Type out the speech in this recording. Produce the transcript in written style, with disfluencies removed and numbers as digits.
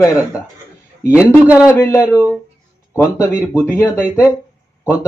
వెళ్ళిపోయారంట. ఎందుకు అలా వెళ్ళారు? కొంత వీరి బుద్ధిహీనత అయితే కొంత.